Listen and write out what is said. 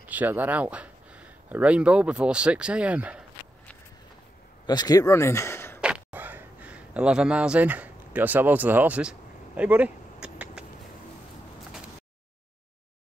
Check that out. A rainbow before 6 AM. Let's keep running. 11 miles in. Got to say hello to the horses. Hey, buddy.